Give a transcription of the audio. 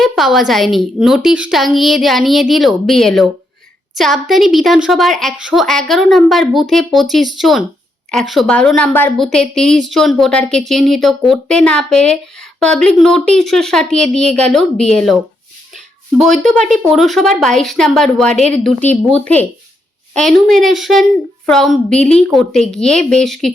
পাওয়া যায়নি, নোটিশ টাঙিয়ে জানিয়ে দিল বিএলও। চাপদানি বিধানসভার 111 নম্বর বুথে 25 জন, 112 নম্বর বুথে 30 জন ভোটারকে চিহ্নিত করতে না পেরে পাবলিক নোটিশ সাটিয়ে দিয়ে গেল বিএলও। বৈদ্যবাটি পৌরসভার 22 নম্বর ওয়ার্ডের দুটি বুথে এনুমেরেশন ফর্ম বিলি করতে গিয়ে বেশ কিছু।